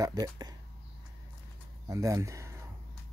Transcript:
That bit, and then.